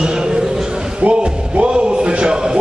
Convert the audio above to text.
Голову, голову сначала.